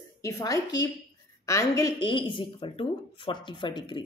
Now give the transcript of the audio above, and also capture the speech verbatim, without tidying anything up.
If I keep angle A is equal to forty-five degrees.